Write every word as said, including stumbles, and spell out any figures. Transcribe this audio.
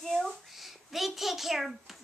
Do they take care of